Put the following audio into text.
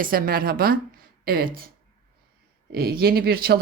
Herkese merhaba. Evet. Yeni bir